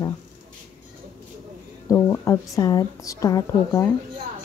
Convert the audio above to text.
तो अब शायद स्टार्ट होगा।